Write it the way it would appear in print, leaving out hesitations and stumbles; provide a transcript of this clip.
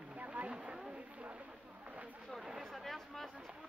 So, du bist das erste Mal ins Boot.